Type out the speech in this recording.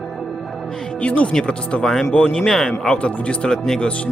I znów nie protestowałem, bo nie miałem auta 20-letniego z